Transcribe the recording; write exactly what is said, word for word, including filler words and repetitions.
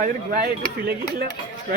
গুয়ায় একটু ফেলে গিয়েছিল।